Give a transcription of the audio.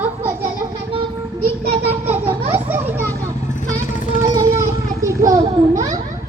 अप्वः जःलाखना, दिक्ता दाक्ता जक सहितान, खान बल लाये खाति थ्व कुन।